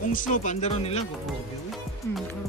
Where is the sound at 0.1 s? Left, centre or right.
Left.